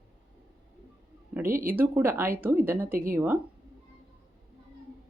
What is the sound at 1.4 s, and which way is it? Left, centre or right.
Speech, right.